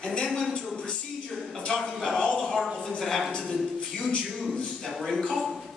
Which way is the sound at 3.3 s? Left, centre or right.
Centre.